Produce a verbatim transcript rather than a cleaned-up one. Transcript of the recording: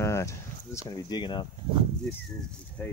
Right, I'm just going to be digging up this little potato.